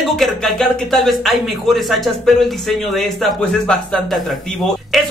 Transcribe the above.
Tengo que recalcar que tal vez hay mejores hachas, pero el diseño de esta pues es bastante atractivo. Es